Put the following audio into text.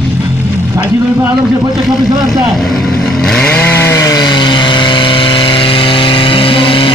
Tak to vypadá dobře, pojďte chlapi, zelente.